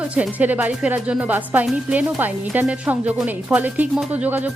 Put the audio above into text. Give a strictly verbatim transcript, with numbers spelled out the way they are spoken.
বলছেন, ছেলে বাড়ি ফেরার জন্য বাস পায়নি, প্লেনও পায়নি, ইন্টারনেট সংযোগও নেই, ফলে ঠিক মতো যোগাযোগ।